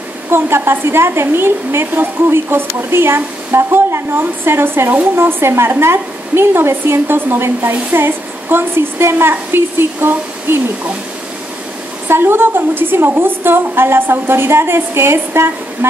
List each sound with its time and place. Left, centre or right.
0.3 s a woman's voice: right
12.1 s a woman's voice: right